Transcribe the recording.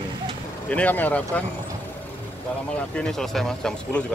Ini kami harapkan tidak lama lagi ini selesai, Mas, jam 10 juga.